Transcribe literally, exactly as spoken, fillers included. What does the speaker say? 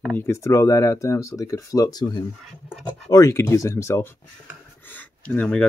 And you could throw that at them so they could float to him. Or he could use it himself. And then we got